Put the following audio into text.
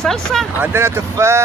صلصه. عندنا تفاح.